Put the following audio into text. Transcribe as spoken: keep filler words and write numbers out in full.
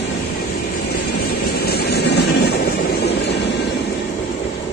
(no speech)